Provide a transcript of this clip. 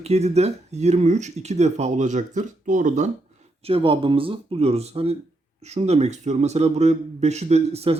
47'de 23 2 defa olacaktır. Doğrudan cevabımızı buluyoruz. Hani şunu demek istiyorum. Mesela buraya 5'i de isterseniz.